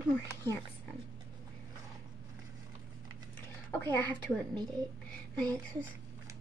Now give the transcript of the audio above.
More handsome. Okay, I have to admit it. My ex was.